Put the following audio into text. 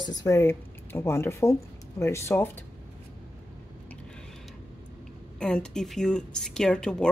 It's very wonderful, very soft. And if you scared to work